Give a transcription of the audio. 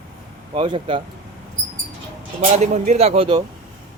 पाहू शकता. तुम्हाला ते मंदिर दाखवतो.